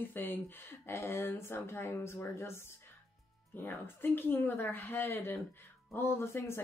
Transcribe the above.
Thing, and sometimes we're just, you know, thinking with our head and all the things.